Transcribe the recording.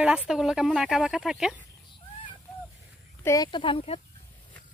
রাস্তাগুলো কেমন আঁকা বাঁকা থাকে। তো একটা ধান ক্ষেত।